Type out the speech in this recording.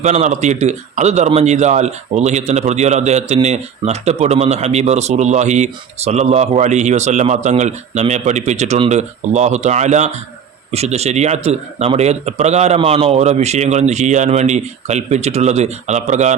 നടത്തിയിട്ട് അത് ധർമ്മം ചെയ്താൽ ഉളുഹിയത്തിന്റെ പ്രതിഫലം അദ്ദേഹത്തിന് നഷ്ടപ്പെടുമെന്ന് ഹബീബ് റസൂലുള്ളാഹി സ്വല്ലല്ലാഹു അലൈഹി വസല്ലമ തങ്ങൾ നമ്മെ പഠിപ്പിച്ചിട്ടുണ്ട്. അള്ളാഹു തആല വിശുദ്ധ ശരീഅത്ത് നമ്മുടെ എപ്രകാരമാണോ ഓരോ വിഷയങ്ങളും ചെയ്യാൻ വേണ്ടി കൽപ്പിച്ചിട്ടുള്ളത്, അതപ്രകാരം.